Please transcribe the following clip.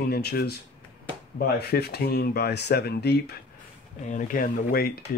Inches by 15 by 7 deep. And again, the weight